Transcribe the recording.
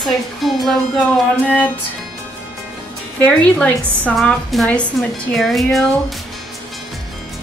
A cool logo on it. Very like soft, nice material.